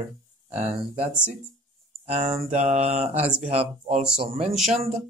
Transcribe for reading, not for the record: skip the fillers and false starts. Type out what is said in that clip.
And that's it. And as we have also mentioned,